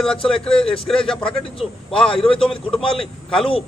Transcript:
లక్షల ఎక్స్గ్రేషియా ప్రకటించు, 29 కుటుంబాలని కలువు.